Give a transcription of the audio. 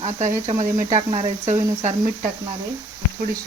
आता ह्याच्यामध्ये मी टाकणार आहे चवीनुसार मीठ टाकणार आहे थोडीशी.